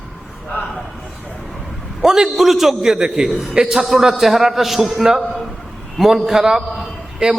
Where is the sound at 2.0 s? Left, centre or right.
Centre.